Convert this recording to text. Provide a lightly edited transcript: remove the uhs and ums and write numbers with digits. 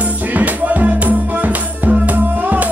Si volé dan moin.